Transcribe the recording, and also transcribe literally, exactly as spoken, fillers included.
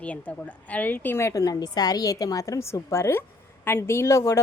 అంతా కూడా అల్టిమేట్ ఉందండి. శారీ అయితే మాత్రం సూపర్. అండ్ దీనిలో కూడా.